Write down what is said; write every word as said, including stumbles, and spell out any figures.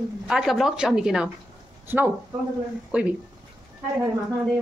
आज का ब्लॉग चांदनी के नाम सुनाओ कोई भी। हर हर महादेव।